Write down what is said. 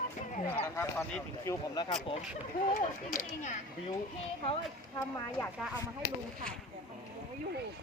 นะครับ ตอนนี้ถึงคิวผมแล้วครับผม คือจริงๆอ่ะ บิว พี่เขาทำมาอยากจะเอามาให้ลุงค่ะแต่ลุงไม่อยู่